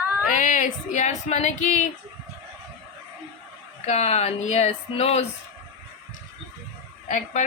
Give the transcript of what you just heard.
S. Years মানে কি? কান। ইয়েস। নোজ। একবার।